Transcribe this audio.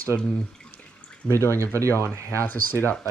In me doing a video on how to set up